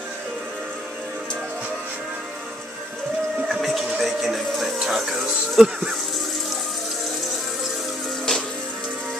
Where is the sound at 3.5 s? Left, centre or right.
Centre.